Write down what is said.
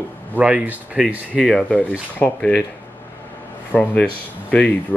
Raised piece here that is copied from this bead.